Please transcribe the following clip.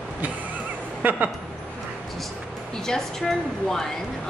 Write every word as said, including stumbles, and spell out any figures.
Just He just turned one.